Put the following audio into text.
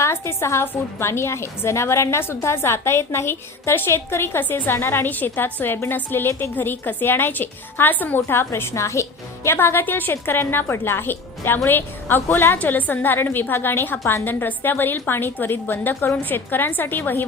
5 ते 6 फूट पाणी आहे. जनावरांना सुद्धा जाता येत नाही, तर शेतकरी कसे जाणार आणि शेतात सोयाबीन असलेले ते घरी कसे आणायचे, हाच मोठा प्रश्न आहे या भागातील शेतकऱ्यांना पडला आहे. त्यामुळे अकोला जलसंधारण विभागाने हा पांदन रस्त्यावरील पाणी त्वरित बंद करून शेतकऱ्यांसाठी.